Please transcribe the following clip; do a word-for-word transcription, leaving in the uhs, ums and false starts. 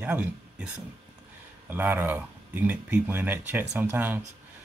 Y'all be, it's a, a lot of ignorant people in that chat sometimes.